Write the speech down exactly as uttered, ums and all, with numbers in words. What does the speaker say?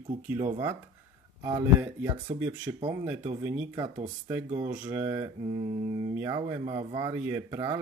Kilowatów, ale jak sobie przypomnę, to wynika to z tego, że miałem awarię pralki.